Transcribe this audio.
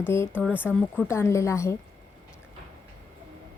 थोडंसं मुकुट आणलेलं आहे.